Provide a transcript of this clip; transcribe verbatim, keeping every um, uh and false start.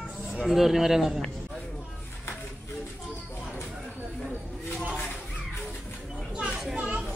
എന്ത് പറഞ്ഞു വരാന്ന് പറഞ്ഞു?